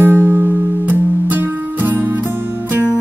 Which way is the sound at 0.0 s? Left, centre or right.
Right.